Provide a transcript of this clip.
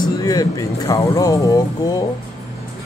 吃月饼、烤肉、火锅。